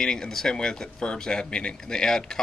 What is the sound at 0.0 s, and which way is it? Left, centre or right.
Speech, centre.